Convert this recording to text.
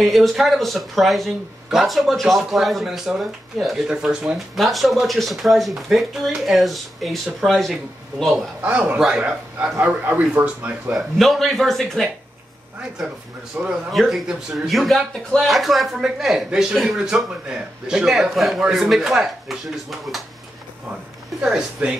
It was kind of a surprising, not so much a golf clap for surprising Minnesota. Yes. Get their first win. Not so much a surprising victory as a surprising blowout. I don't want to clap. I reversed my clap. No reversing clap. I ain't clapping for Minnesota. I don't take them seriously. You got the clap. I clap for McNabb. They shouldn't even have took McNabb. They should have left him where he was at. McNabb clap. It's a McClap. They should have just went with punter. You guys think?